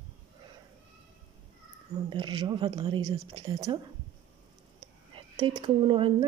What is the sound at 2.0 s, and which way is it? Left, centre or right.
Speech, centre.